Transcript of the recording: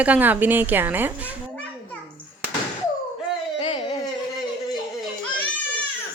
അങ്ങ് അഭിനയിക്കുകയാണ്.